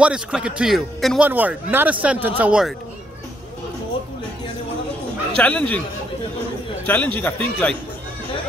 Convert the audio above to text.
What is cricket to you? In one word, not a sentence, a word. Challenging. Challenging, I think, like.